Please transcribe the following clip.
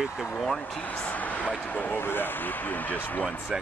The warranties, I'd like to go over that with you in just 1 second.